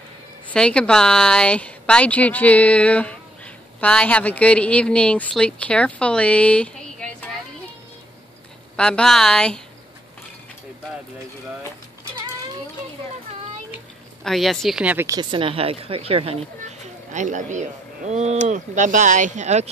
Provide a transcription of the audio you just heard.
Say goodbye. Bye, Juju. Bye. Have a good evening. Sleep carefully. Okay, you guys ready? Bye-bye. Say bye, Blazy Boy. See you later. Oh, yes, you can have a kiss and a hug. Here, honey. I love you. Bye-bye. Okay.